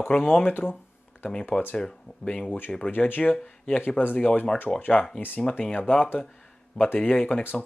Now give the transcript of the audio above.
O cronômetro, que também pode ser bem útil para o dia a dia, e aqui para desligar o smartwatch. Ah, em cima tem a data, bateria e conexão.